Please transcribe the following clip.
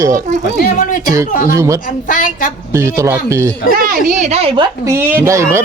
เนี่ยมันรู้จัก ถืกอยู่หมด อันไฟกับ ปีตลอดปี ได้นี่ได้เบิดปี ได้หมด